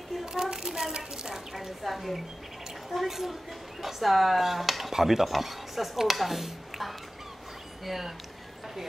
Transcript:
Parang kilala kita. Ano sa akin. Sabi ko, Sa 밥이다, 밥. Sa Osan. Yeah.